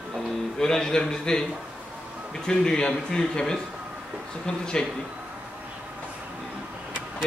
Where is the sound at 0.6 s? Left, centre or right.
Centre.